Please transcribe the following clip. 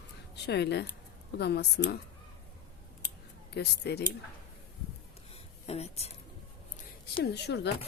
Şöyle budamasını göstereyim. Evet. Şimdi şurada.